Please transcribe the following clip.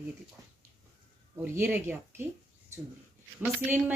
ये देखो, और ये रहेगी आपकी चुन्नी मसलिन में।